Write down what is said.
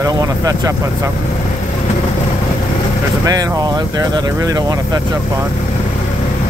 I don't want to fetch up on something. There's a manhole out there that I really don't want to fetch up on.